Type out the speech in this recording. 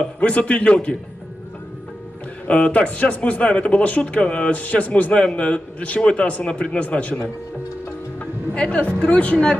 Высоты йоги. Так, сейчас мы узнаем, это была шутка, сейчас мы узнаем, для чего эта асана предназначена. Это скрученная.